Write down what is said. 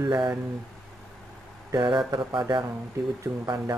Belahan darat terpadang di ujung pandang.